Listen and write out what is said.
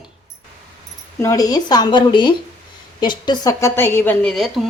ನೋಡಿ, ಸಾಂಬಾರು ಹುಡಿ ಎಷ್ಟು ಸಖತ್ತಾಗಿ ಬಂದಿದೆ. ತುಂಬ.